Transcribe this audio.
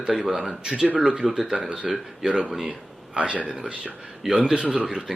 기록됐다기보다는 주제별로 기록됐다는 것을 여러분이 아셔야 되는 것이죠. 연대 순서로 기록된.